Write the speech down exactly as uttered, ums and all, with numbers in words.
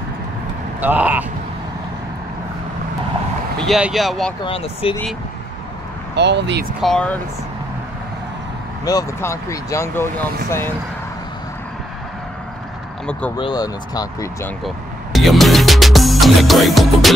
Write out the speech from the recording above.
Ah. But yeah, yeah, walk around the city. All these cars. Middle of the concrete jungle, you know what I'm saying? I'm a gorilla in this concrete jungle. I'm the great.